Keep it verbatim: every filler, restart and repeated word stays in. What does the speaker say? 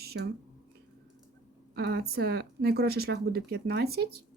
Що це найкоротший шлях буде п'ятнадцять.